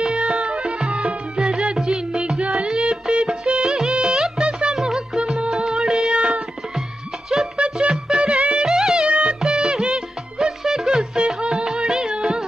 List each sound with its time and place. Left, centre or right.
0.1 s music: centre
7.7 s music: centre
8.2 s music: centre
8.5 s music: centre